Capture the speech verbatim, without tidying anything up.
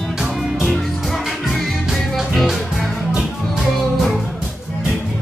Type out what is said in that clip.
It's coming to your neighborhood now. Oh.